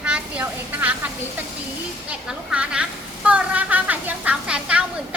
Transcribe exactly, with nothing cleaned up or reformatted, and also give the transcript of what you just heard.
ห้า จี แอล เอ็กซ์ นะคะ คันนี้เป็นปี ยี่สิบเอ็ด นะลูกค้านะ เปิดราคาขายเพียง สามแสนเก้าหมื่น